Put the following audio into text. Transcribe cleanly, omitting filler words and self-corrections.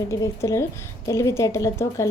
వ్యక్తులను తెలివితేటలతో.